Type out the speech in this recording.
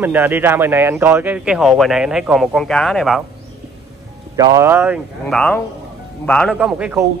Mình đi ra ngoài này anh coi cái hồ ngoài này anh thấy còn một con cá này Bảo. Trời ơi, Bảo nó có một cái khu.